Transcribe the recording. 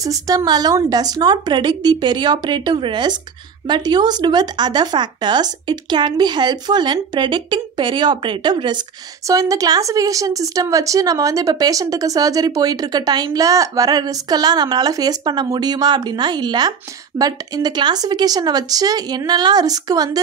System alone does not predict the perioperative risk, but used with other factors, it can be helpful in predicting perioperative risk. So இந்த classification system வச்சு நம்ம வந்து இப்போ பேஷண்ட்டுக்கு surgery போயிட்டுருக்க டைமில் வர ரிஸ்க்கெல்லாம் நம்மளால் ஃபேஸ் பண்ண முடியுமா அப்படின்னா இல்லை. பட் இந்த கிளாஸிஃபிகேஷனை வச்சு என்னெல்லாம் ரிஸ்க் வந்து